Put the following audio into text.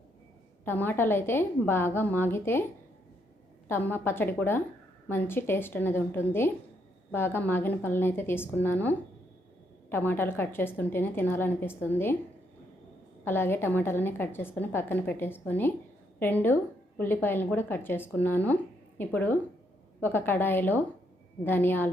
టమాటాలు అయితే బాగా మాగితే పచ్చడి కూడా మంచి టేస్ట్ అనేది ఉంటుంది. బాగా మాగిన పళ్ళని అయితే తీసుకున్నాను. టమాటాలు కట్ చేస్తుంటేనే తినాలనిపిస్తుంది. అలాగే టమాటాలని కట్ చేసుకొని పక్కన పెట్టేసుకొని 2 ఉల్లిపాయలను కూడా కట్ చేసుకున్నాను. ఇప్పుడు ఒక కడాయిలో ధనియాలు.